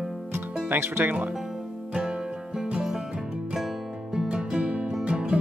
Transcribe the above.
Thanks for taking a look.